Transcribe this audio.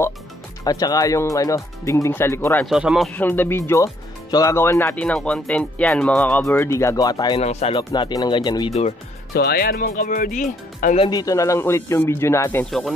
At saka yung ano, dingding sa likuran. So sa mga susunod na video, so gagawan natin ng content yan mga ka-birdie. Gagawa tayo ng salop natin ng ganyan weeder. So ayan mga ka-birdie, hanggang dito na lang ulit yung video natin. So kung